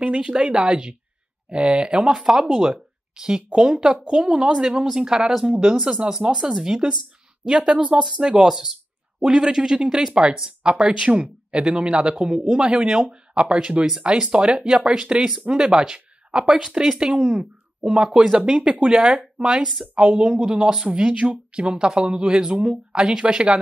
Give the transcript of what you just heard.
da idade. É uma fábula que conta como nós devemos encarar as mudanças nas nossas vidas e até nos nossos negócios. O livro é dividido em três partes. A parte 1 é denominada como Uma Reunião, a parte 2, A História, e a parte 3, Um Debate. A parte 3 tem uma coisa bem peculiar, mas ao longo do nosso vídeo, que vamos estar falando do resumo, a gente vai chegar